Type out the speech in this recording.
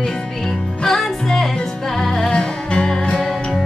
Be unsatisfied.